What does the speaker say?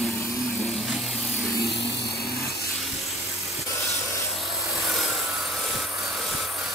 (no speech)